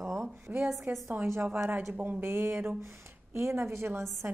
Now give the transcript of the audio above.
Ver as questões de alvará de bombeiro, ir na vigilância